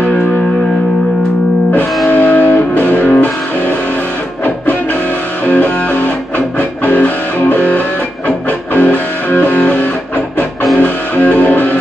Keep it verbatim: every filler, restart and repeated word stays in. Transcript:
(no speech)